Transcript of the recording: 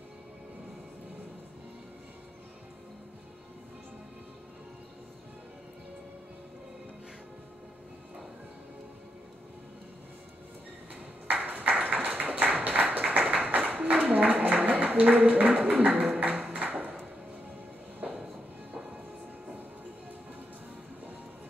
Vielen Dank an Annette Böhl und Mio.